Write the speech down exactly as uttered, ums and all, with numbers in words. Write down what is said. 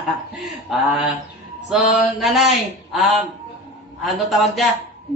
Ah, so, nanay, ah, ano tawag dya?